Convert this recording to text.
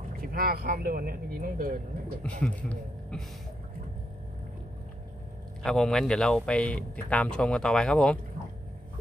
15 ค่ำด้วยวันนี้จริงๆต้องเดิน ครับผมงั้นเดี๋ยวเราไปติดตามชมกันต่อไปครับผม